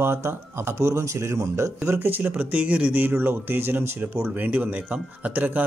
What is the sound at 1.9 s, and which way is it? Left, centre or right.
Speech, right.